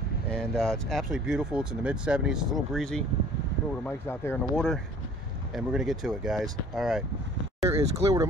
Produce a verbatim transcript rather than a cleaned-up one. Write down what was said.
And uh, it's absolutely beautiful. It's in the mid seventies. It's a little breezy. Clearwater Mike's out there in the water, and we're gonna get to it, guys. All right. Here is Clearwater.